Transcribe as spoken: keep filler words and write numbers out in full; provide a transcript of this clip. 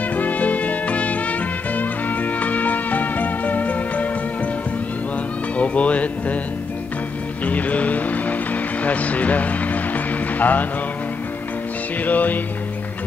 君は覚えているかしら、あの白い。